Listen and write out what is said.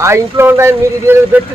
ఆ ఇంట్లో ఉన్న మీరు ఇది పెట్టి.